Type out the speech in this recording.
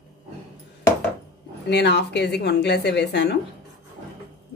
నేను హాఫ్ కేజీకి 1 గ్లాసే వేసాను.